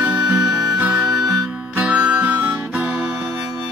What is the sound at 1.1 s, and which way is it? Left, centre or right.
Music, centre.